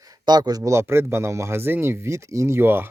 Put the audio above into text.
Також була придбана в магазині від InUA.